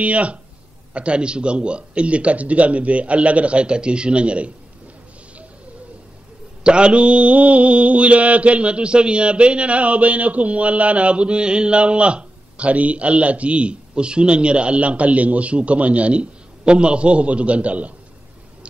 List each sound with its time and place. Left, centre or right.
0.0 s mantra: right
6.6 s mantra: right